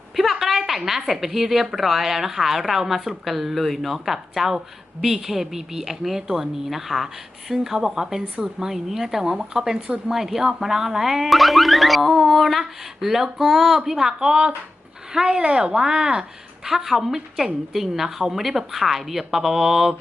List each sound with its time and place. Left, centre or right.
0.2 s a woman's voice: centre